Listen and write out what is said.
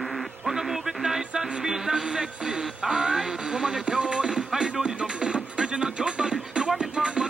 Wanna move it nice and sweet and sexy. Alright, woman you cute, I don't need no makeup. Original cute body, you want me man.